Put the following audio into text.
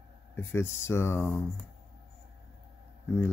If it's any.